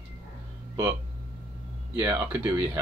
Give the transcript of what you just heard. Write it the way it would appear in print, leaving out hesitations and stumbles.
But yeah, I could do with your help.